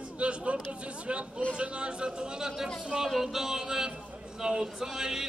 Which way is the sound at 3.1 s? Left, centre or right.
Centre.